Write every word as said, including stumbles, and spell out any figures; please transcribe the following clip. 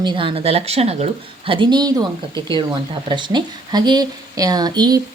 ಸಂವಿಧಾನದ ಲಕ್ಷಣಗಳು ಹದಿನೈದು ಅಂಕಕ್ಕೆ ಕೇಳುವಂತಹ ಪ್ರಶ್ನೆ. ಹಾಗೆ ಈ.